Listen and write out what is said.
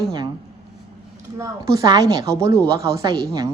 หยัง กินเหล้า ผู้ชายเนี่ยเขาบ่รู้ว่าเขาใช้อิหยัง